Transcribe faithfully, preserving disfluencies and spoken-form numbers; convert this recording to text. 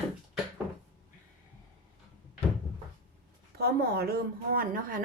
พอหม้อเริ่มร้อนเนาะค่ะ